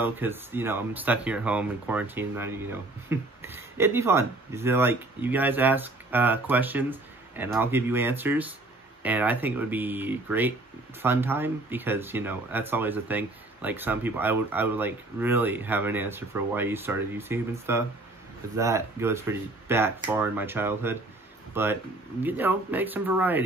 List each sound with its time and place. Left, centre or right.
0.0 s speech: centre